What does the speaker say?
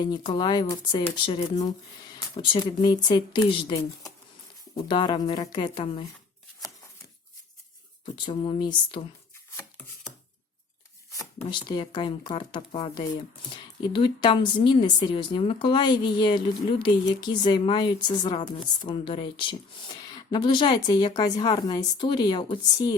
Ніколаєва в цей очередний цей тиждень ударами, ракетами по цьому місту. Бачите, яка їм карта падає. Ідуть там зміни серйозні. В Миколаєві є люди, які займаються зрадництвом, до речі. Наближається якась гарна історія. Оці